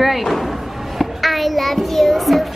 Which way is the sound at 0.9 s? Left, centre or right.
Centre.